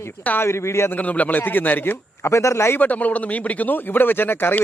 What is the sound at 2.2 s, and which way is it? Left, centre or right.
Speech, left.